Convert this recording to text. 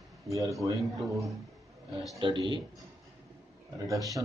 We are going to study reduction.